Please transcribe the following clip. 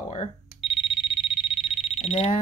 And then